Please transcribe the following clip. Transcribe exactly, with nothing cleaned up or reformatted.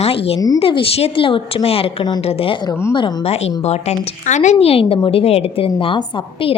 எந்த விஷயத்தில் ஒற்றுமையாக இருக்கணுன்றது ரொம்ப ரொம்ப இம்பார்ட்டண்ட். அனன்யா இந்த முடிவை எடுத்திருந்தா சப்பீரா.